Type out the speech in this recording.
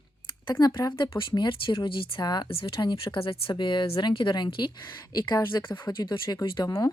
Tak naprawdę po śmierci rodzica zwyczajnie przekazać sobie z ręki do ręki i każdy, kto wchodził do czyjegoś domu,